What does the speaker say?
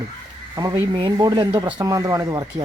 നമ്മളിപ്പോൾ ഈ മെയിൻ ബോർഡിൽ എന്തോ പ്രശ്നം മാത്രമാണ് ഇത് വർക്ക് ചെയ്യുക.